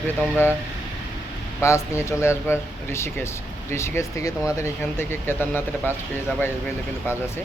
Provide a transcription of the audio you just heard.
তোমরা বাস নিয়ে চলে আসবা ঋষিকেশ। ঋষিকেশ থেকে তোমাদের এখান থেকে কেদারনাথের বাস পেয়ে যাবা, অ্যাভেলেবেল বাস আছে।